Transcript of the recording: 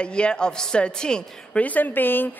Year of 13. Reason being,